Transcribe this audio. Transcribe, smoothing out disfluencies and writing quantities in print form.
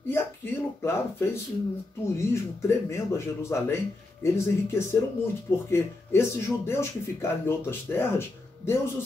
E aquilo, claro, fez um turismo tremendo a Jerusalém. Eles enriqueceram muito, porque esses judeus que ficaram em outras terras, Deus os